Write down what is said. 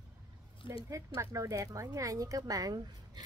Mình thích mặc đồ đẹp mỗi ngày nha các bạn.